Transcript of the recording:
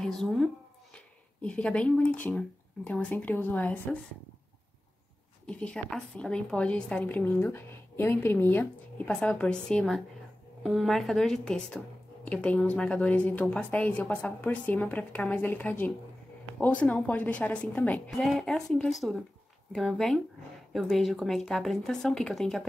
Resumo. E fica bem bonitinho. Então, eu sempre uso essas. E fica assim. Também pode estar imprimindo. Eu imprimia e passava por cima um marcador de texto. Eu tenho uns marcadores em tom pastéis e eu passava por cima pra ficar mais delicadinho. Ou se não, pode deixar assim também. Mas é assim que eu estudo. Então, eu venho, eu vejo como é que tá a apresentação, o que que eu tenho que aprender.